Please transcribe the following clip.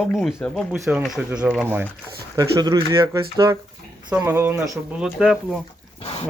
Бабуся, воно щось вже ламає. Так що, друзі, якось так. Саме головне, щоб було тепло.